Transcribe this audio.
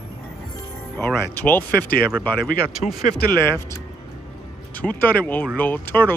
All right, 12.50, everybody. We got 2.50 left. 2.30. Oh, Lord, turtle.